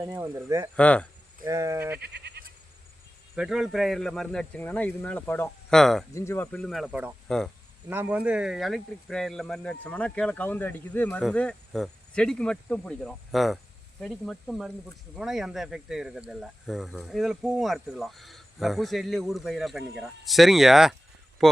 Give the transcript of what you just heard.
தனியாக வந்துடுது. பெட்ரோல் ப்ரேயரில் மருந்து அடிச்சிங்கன்னா இது மேலே படும், ஜிஞ்சுவா பில்லு மேலே படும். நாம் வந்து எலக்ட்ரிக் ப்ரேயரில் மருந்து அடிச்சோம்னா கீழே கவுந்து அடிக்குது மருந்து. செடிக்கு மட்டும் பிடிக்கிறோம். செடிக்கு மட்டும் மருந்து பிடிச்சிட்டு போனால் எந்த எஃபெக்டும் இருக்கிறது இல்லை. இதில் பூவும் அறுத்துக்கலாம். நான் பூ செடியிலே ஊடு பயிராக பண்ணிக்கிறேன். சரிங்க.